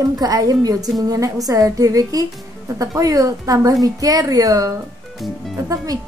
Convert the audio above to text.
Gak ayem yo jenenge nek usaha dhewe ki tetep yo tambah mikir yo. Tetep.